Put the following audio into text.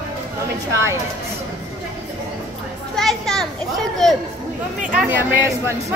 Mommy, try it. Try some. It's so good. Mommy, I made one.